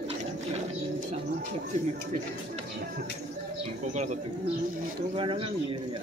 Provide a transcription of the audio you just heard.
さんはこっちも来てる。向こうから撮ってくる。うん、向こうからが見えるや。